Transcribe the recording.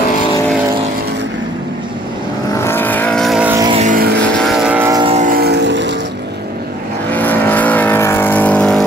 (no speech)